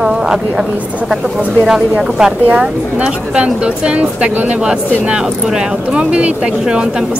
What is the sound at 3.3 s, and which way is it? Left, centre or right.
A woman's voice, centre.